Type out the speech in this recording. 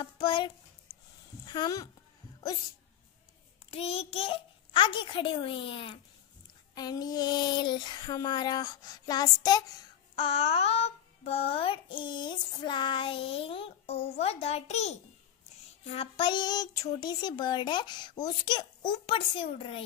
पर हम उस ट्री के आगे खड़े हुए हैं। एंड ये हमारा लास्ट है। A bird is flying over the tree. यहाँ पर ये एक छोटी सी बर्ड है, वो उसके ऊपर से उड़ रही।